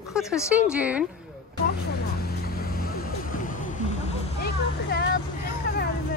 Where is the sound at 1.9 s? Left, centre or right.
Left.